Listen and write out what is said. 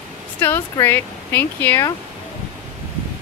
Still is great. Thank you.